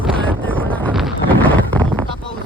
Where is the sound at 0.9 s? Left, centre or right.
Centre.